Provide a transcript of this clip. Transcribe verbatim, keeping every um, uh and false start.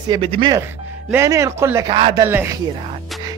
يا بدماغ. لا أنا نقول لك عاد الله خير عاد.